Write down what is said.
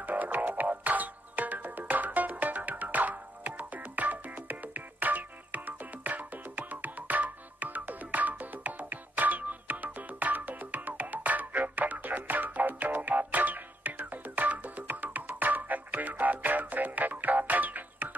(no speech)